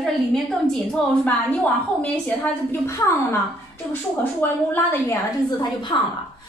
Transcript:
这里面更紧凑是吧？你往后面写，它这不就胖了吗？这个竖和竖弯弓拉得远了，这个字它就胖了。